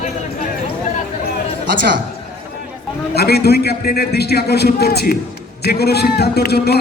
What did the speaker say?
আচ্ছা, আমি দুই ক্যাপ্টেনের দৃষ্টি আকর্ষণ করছি, যে কোনো সিদ্ধান্তের জন্য।